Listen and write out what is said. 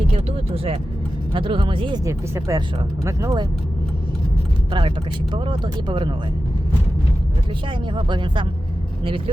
Тільки тут уже на другому з'їзді після першого вмикнули правий показчик повороту і повернули. Виключаємо його, бо він сам не відключиться.